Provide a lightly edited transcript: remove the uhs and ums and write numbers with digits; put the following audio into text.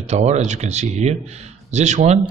Tower, as you can see here. This one.